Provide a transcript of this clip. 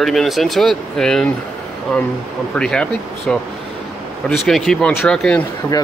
30 minutes into it, and I'm pretty happy. So I'm just gonna keep on trucking. I've got